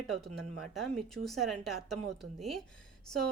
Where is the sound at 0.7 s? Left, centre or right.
Centre.